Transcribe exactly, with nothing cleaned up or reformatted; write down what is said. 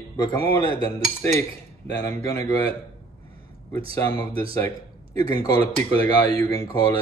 Guacamole, then the steak, then I'm gonna go ahead with some of this, like, you can call it pico de gallo, you can call it.